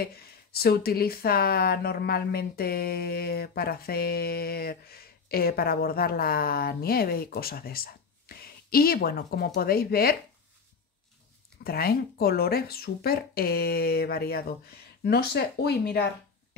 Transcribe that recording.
Se utiliza normalmente para bordar la nieve y cosas de esas. Y bueno, como podéis ver, traen colores súper variados. No sé, uy, mirar.